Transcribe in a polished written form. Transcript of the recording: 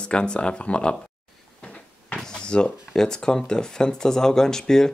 Das Ganze einfach mal ab. So, jetzt kommt der Fenstersauger ins Spiel.